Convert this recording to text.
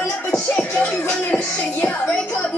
Up a check, yeah, we running the shit, yeah. Break up.